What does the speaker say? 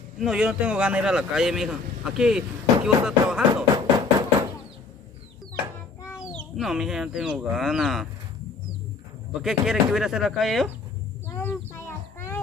No, yo no tengo ganas de ir a la calle, mija. Aquí voy a estar trabajando. Para la calle. No, mija, yo no tengo ganas. ¿Por qué quiere que voy a hacer la calle yo? Vamos para la calle.